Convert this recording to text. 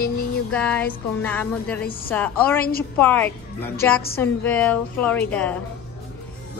Ninyo guys kung naa mo diri sa Orange Park, Jacksonville, Florida.